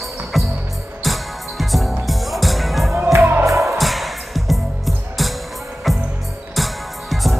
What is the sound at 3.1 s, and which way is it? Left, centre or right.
Music, right.